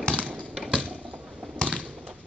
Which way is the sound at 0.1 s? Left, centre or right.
Right.